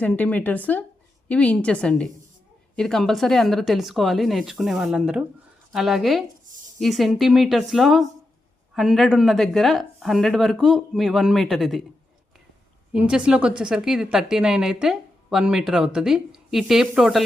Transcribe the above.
Centimetres, ఇవి inches అండి. ఇది కంపల్సరీ అందరూ తెలుసుకోవాలి, నేర్చుకునే వాళ్ళందరూ. అలాగే ఈ సెంటీమీటర్స్లో 100 ఉన్న దగ్గర 100 వరకు మీ 1 మీటర్ ఇది. ఇంచెస్లోకి వచ్చేసరికి ఇది 39 అయితే 1 మీటర్ అవుతుంది. ఈ టేప్ టోటల్.